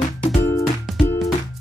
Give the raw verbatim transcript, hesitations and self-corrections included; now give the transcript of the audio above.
(no speech)